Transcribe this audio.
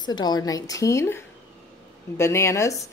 $1.19. Bananas.